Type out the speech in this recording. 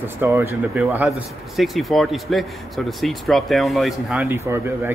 Storage in the boot. It has a 60-40 split, so the seats drop down nice and handy for a bit of